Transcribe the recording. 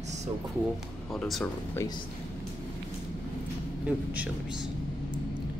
So cool. All those are replaced. Ooh, chillers.